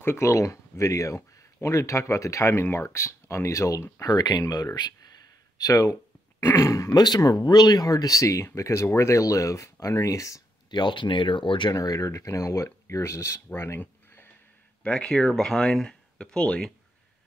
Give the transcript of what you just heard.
Quick little video. I wanted to talk about the timing marks on these old Hurricane motors. So most of them are really hard to see because of where they live underneath the alternator or generator, depending on what yours is running. Back here behind the pulley,